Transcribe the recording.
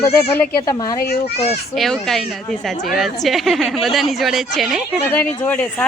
બધા ભલે કહેતા, મારે એવું કશું એવું કાંઈ નથી, સાચી વાત છે. બધાની જોડે જ છે નહીં? બધાની જોડે.